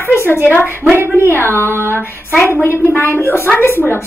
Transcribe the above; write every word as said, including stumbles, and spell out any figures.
आफै सोचेर मैले पनि सायद मैले पनि मायामा यो सन्देशमूलक।